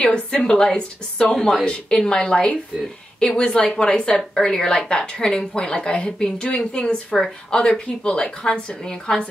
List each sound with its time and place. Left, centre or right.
0.0 s a woman's voice: left